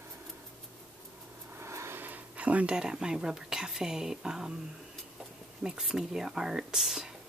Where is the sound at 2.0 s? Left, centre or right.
Right.